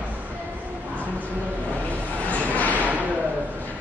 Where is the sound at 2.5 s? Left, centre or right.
Left.